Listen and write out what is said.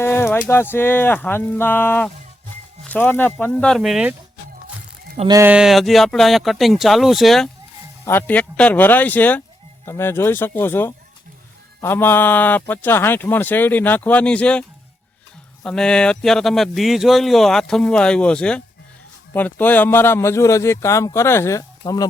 વાગ્યા છે સાંજના 6:15 અને હજી આપણે અહીંયા કટિંગ ચાલુ છે. આ ટ્રેક્ટર ભરાય છે, તમે જોઈ શકો છો. આમાં 50-60 મણ શેરડી નાખવાની છે. અને અત્યારે તમે દી જોઈ લ્યો, આથમવા આવ્યો છે, પણ તોય અમારા મજૂર હજી કામ કરે છે. તમને.